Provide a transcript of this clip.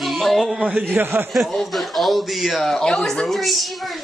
Oh my god. All the It was the roads. 3D version.